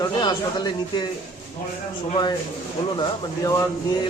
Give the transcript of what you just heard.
কারণে হাসপাতালে নিতে সময় হলো না, বা নিয়ে।